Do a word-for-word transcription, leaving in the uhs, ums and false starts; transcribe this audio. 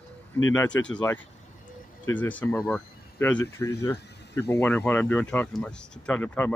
In the United States is like, see, there's some of our desert trees there. People wondering what I'm doing, talking to my, talking, talking.